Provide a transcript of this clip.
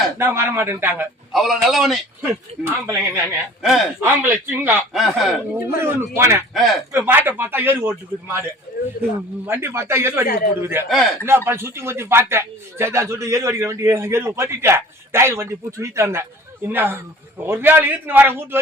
நான் வர மாட்டேன்ட்டாங்க. அவ்வளவு நல்லவனே. ஆம்பளைங்க நானு, ஆம்பளை சிங்கம். ஊரு போனேன். இப்ப மாட்டை பார்த்தா ஏறு ஓட்டுக்குது மாடு, வண்டி பார்த்தா எரு அடிக்க போடுது. என்ன பண்ண, சுத்தி முத்தி பார்த்தேன். சரிதான் சொல்லிட்டு எரு அடிக்கிற வண்டி எரு கொட்டிட்டேன். டயர் வண்டி பூச்சி இழுத்து வந்தேன். என்ன ஒரு நாள் இழுத்துன்னு வர வீட்டு.